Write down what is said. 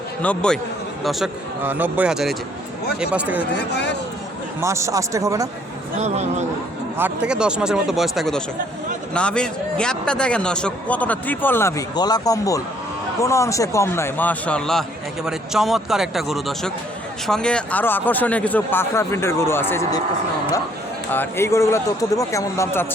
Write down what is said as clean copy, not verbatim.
90। দর্শক, 90,000। এই যে এই পাশ থেকে দেখতে মাস আষ্টেক হবে না? 8 থেকে 10 মাসের মতো বয়স থাকবে দর্শক। নাভির গ্যাপটা দেখেন দর্শক, কতটা ট্রিপল নাভি, গলা কম্বল কোনো অংশে কম নাই মাশাআল্লাহ, একেবারে চমৎকার একটা গরু দর্শক। সঙ্গে আরও আকর্ষণীয় কিছু পাখরা প্রিন্টের গরু আছে, এই যে দেখতেছিলাম আমরা। আর এই গরুগুলো তথ্য দেবো কেমন দাম চাচ্ছে।